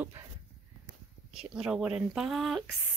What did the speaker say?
Cute little wooden box.